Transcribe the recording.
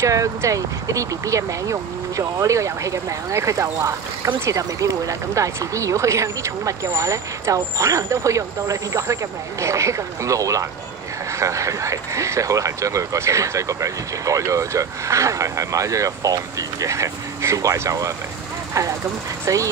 將即係呢啲 BB 嘅名用咗呢個遊戲嘅名咧？佢就話今次就未必會啦。咁但係遲啲如果佢養啲寵物嘅話咧，就可能都會用到裏邊角色嘅名嘅咁樣。咁都好難嘅，係咪？即係好難將佢個細蚊仔個名完全改咗，將係買一隻放電嘅小怪獸啊，係咪？係啦，咁所以。